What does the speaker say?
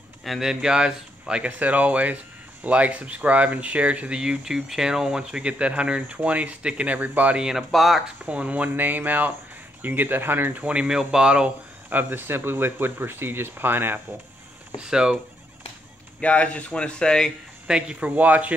And then, guys, like I said always, like, subscribe, and share to the YouTube channel. Once we get that 120, sticking everybody in a box, pulling one name out, you can get that 120 ml bottle of the Simply Liquid Prestigious Pineapple. So, guys, just want to say thank you for watching.